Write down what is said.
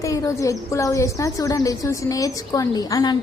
ఈరోజు ఎగ్ పులావ్ చేసినా చూడండి, చూసి నేర్చుకోండి అని.